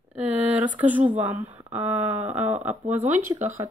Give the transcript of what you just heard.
Расскажу вам о пуазончиках, о